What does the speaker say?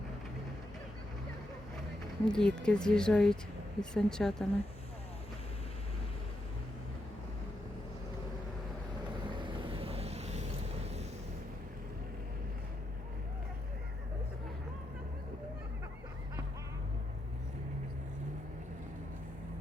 Дітки з'їжджають із санчатами.